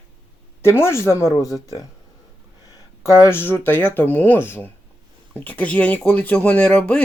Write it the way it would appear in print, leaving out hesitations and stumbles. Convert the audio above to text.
Ти можеш заморозити? Кажу, та я то можу. Тільки ж я ніколи цього не робила.